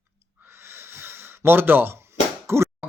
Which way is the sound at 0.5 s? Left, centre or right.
Right.